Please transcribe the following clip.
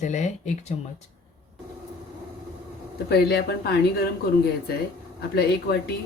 आहे 1 चम्मच. तर पहिले आपण पाणी गरम करून घ्यायचं आहे. आपला 1 वाटी.